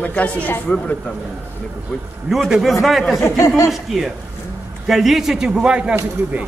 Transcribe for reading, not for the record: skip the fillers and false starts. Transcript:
На касі щось вибрати там, не купити. Люди, ви знаєте, що тітушки калічать і вбивають наших людей.